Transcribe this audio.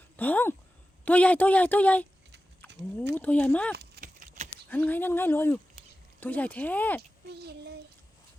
ทอง ตัวใหญ่ตัวใหญ่ตัวใหญ่ โอ้ตัวใหญ่มาก นั่นไงนั่นไงลอยอยู่ ตัวใหญ่แท้ ไม่เห็นเลย